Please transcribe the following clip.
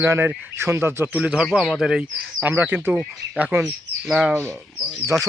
ইউনিয়নের সৌন্দর্য তুলে ধরবো। আমাদের এই আমরা কিন্তু এখন যশোর।